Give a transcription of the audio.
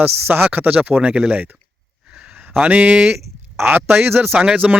सहा खताच्या फवारण्या केलेल्या आहेत. आणि आताही जर सांगायचं म्हणलं.